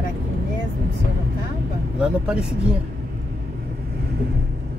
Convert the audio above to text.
Aqui mesmo, em Sorocaba? Lá no Aparecidinha.